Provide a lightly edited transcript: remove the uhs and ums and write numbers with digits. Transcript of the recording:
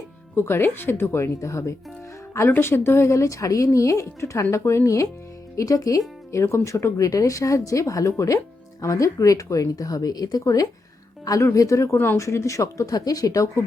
কুকারে সেদ্ধ করে নিতে হবে। আলুটা সেদ্ধ হয়ে গেলে ছাড়িয়ে নিয়ে একটু ঠান্ডা করে নিয়ে এটাকে এরকম ছোট গ্রেটারের সাহায্যে ভালো করে আমাদের গ্রেট করে নিতে হবে। এতে করে আলুর ভেতরের কোনো অংশ যদি শক্ত থাকে সেটাও খুব